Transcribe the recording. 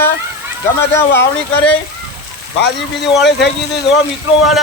ગમે ત્યાં વાવણી કરે, બાજરી બીજી વાળી થઈ ગઈ હતી. જો મિત્રો વાળા.